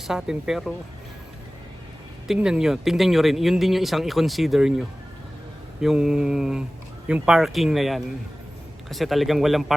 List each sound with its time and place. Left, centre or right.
0.1 s speech: centre
2.2 s speech: centre